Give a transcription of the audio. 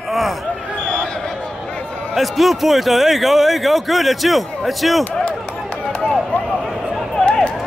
That's blue point though. There you go. There you go. Good. That's you. That's you.